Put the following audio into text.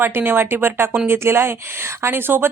वाटीने वाटीभर टाकून घेतलेला आहे आणि सोबत.